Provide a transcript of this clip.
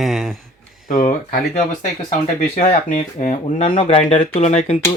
তো খালি দেওয়া অবস্থায় একটু সাউন্ডটা বেশি হয়। আপনি অন্যান্য গ্রাইন্ডারের তুলনায় কিন্তু।